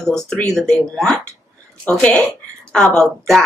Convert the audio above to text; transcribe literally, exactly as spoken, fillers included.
Those three that they want. Okay? How about that?